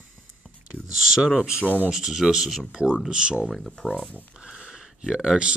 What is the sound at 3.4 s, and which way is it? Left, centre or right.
Speech, centre.